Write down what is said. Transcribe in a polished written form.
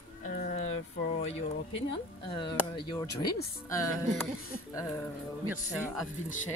For your opinion, your dreams, which have been shared.